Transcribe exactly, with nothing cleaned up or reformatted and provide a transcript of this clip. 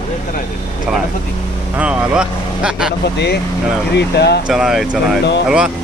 ಚೆನ್ನಾಗಿದೆ. ಚೆನ್ನಾಗಿದೆ. ಹಾಂ, ಅಲ್ವಾ? ಗಣಪತಿ, ಕಿರೀಟ. ಚೆನ್ನಾಗೈತೆ, ಚೆನ್ನಾಗೈತೆ ಅಲ್ವಾ?